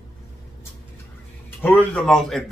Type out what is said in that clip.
Who is the most